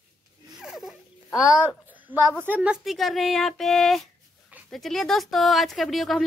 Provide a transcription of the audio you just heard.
और बाबू से मस्ती कर रहे हैं यहाँ पे। तो चलिए दोस्तों, आज का वीडियो को हम।